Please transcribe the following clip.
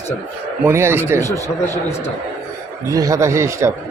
Monihar staff. 287 staff. 287 staff.